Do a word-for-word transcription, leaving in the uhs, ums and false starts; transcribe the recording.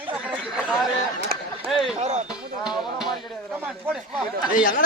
யாரு? ஏய், நான் அவன மாதிரி கிடையாது. போடு வா. ஏய், எங்கடா?